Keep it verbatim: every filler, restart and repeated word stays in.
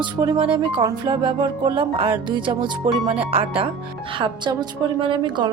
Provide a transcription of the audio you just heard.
পরিমাণে আমি কর্নফ্লাওয়ার ব্যবহার করলাম আর দুই চামচ পরিমাণে আটা, হাফ চামচ পরিমাণে আমি।